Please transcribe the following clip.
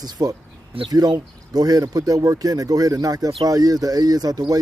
as fuck. And if you don't go ahead and put that work in and go ahead and knock that 5 years, that 8 years out the way,